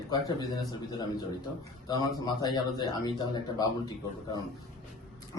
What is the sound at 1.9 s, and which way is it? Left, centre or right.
A man's voice, centre.